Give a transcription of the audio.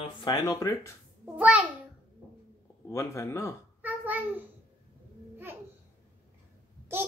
Fan operate. One. One fan ना? One.